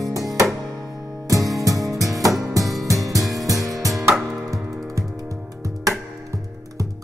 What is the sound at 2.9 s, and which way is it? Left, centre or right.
Music, right.